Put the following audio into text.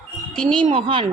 তিনিই মহান।